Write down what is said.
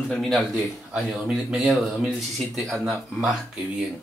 Terminal de año 2000, mediados de 2017 anda más que bien.